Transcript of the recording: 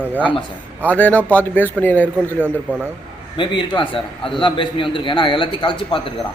ஆமாம் சார். அதை என்ன பார்த்து பேஸ் பண்ணி என்ன இருக்குன்னு சொல்லி வந்திருப்பானா? மேபி இருக்கலாம் சார். அதுதான் பேஸ் பண்ணி வந்திருக்கேன். ஏன்னா எல்லாத்தையும் கழிச்சு பார்த்துருக்குறான்.